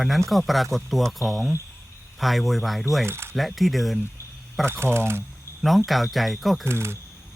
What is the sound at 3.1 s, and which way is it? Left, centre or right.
Speech, right.